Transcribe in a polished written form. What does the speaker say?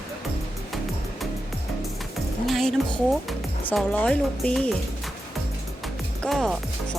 ไงน้ำโค้ก200 รูปี ก็